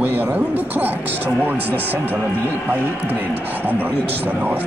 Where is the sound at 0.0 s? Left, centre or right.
Right.